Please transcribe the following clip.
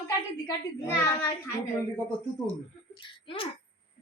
কাটি দি, কাটি দি। না, আমার খাই। তুতুল কত তুতুল।